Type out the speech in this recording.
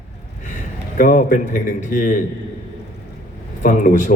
ก็เป็นเพลงหนึ่งที่ ฟังหนูโช